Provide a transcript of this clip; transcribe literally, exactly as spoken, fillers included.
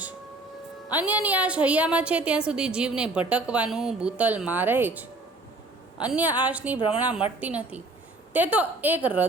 અન્યની આશ હૈયામાં છે ત્યાં સુધી જીવને ભટકવાનું ભૂતલમાં રહે છે. અન્ય આશની ભ્રમણા મટતી નથી. તે તો એક.